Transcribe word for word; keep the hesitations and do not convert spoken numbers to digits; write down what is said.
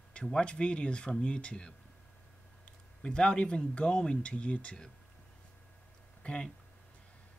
To watch videos from YouTube without even going to YouTube. Okay?